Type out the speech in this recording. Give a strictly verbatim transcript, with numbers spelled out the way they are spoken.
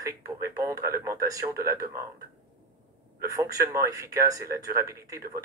Pour répondre à l'augmentation de la demande. Le fonctionnement efficace et la durabilité de votre